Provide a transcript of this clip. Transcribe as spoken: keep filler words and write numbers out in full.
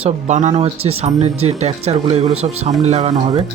সব বানানো হচ্ছে। সামনের যে টেক্সচারগুলো, এগুলো সব সামনে লাগানো হবে।